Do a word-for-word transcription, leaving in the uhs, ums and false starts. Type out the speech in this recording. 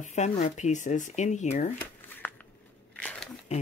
Ephemera pieces in here.